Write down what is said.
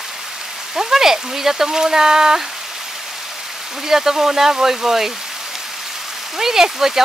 頑張れ。無理だと思うな。無理だと思うな、ボイボイ。無理です、ボイちゃん。